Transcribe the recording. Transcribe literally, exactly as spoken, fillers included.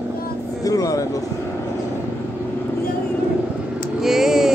Dulu lah. Yeay.